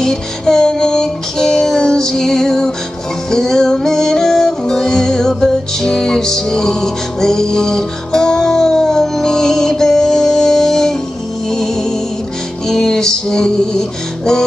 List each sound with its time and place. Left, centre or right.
0.0 s music: centre